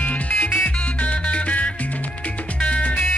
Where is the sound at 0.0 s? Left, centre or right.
Left.